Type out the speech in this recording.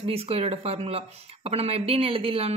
B ஸ்கொயரோட formula. அப்போ நம்ம எப்படின்னு எழுதிடலாம்னா,